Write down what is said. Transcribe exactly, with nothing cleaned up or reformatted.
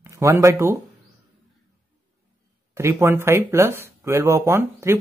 one by two three point five plus twelve upon three.